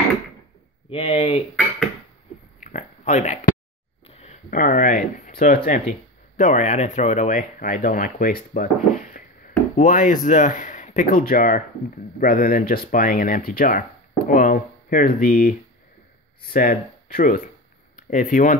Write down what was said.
Yay. All right, I'll be back. Alright, so it's empty. Don't worry, I didn't throw it away. I don't like waste, but why is the pickle jar rather than just buying an empty jar? Well, here's the sad truth. If you want